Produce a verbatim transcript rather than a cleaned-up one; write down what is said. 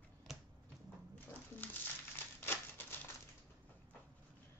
Broken.